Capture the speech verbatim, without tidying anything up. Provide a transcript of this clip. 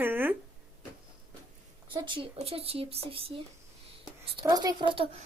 Ось, чі, ось чіпси всі. Просто їх просто.